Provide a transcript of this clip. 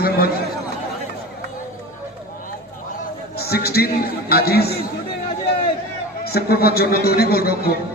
Number 16 Aziz save করবার জন্য তৈরি গোলরক্ষক।